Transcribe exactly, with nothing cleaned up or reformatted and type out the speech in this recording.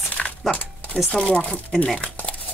Look, there's still more in there.